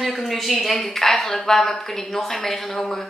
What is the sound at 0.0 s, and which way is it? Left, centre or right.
A woman's voice, centre.